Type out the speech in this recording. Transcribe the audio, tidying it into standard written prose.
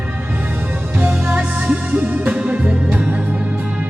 가시지 날.